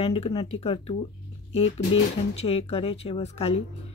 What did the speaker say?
નથી કરતું, એક બે જણ છે એ કરે છે બસ ખાલી.